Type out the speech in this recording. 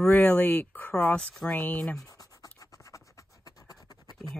Really cross grain. You can hear.